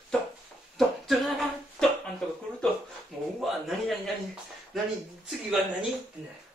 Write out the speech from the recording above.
ドンドンドンドンとか来ると、もううわ、何何何何、次は何ってね。